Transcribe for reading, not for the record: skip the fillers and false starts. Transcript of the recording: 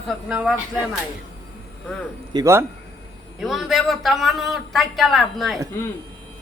না বাঁচলে নাই। কি কন? এমন ব্যবস্থা মানুষ থাকা লাভ নাই।